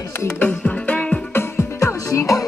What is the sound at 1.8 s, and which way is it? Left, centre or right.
Music, left.